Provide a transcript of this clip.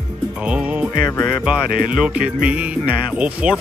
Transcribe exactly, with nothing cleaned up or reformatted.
Oh, everybody, look at me now. Oh, four.